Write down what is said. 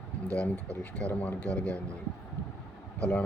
దానికి పరిష్కార మార్గాలు కానీ, ఫలానా.